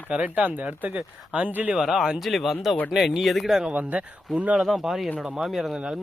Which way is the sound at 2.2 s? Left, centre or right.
Centre.